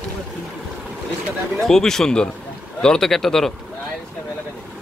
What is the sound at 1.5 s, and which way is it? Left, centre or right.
Speech, centre.